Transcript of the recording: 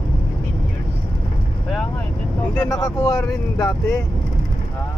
10 years. Kaya nga eh, 10,000. Hindi, nakakuha rin dati. Ah.